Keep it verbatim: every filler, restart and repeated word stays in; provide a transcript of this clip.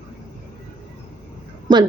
เหมือน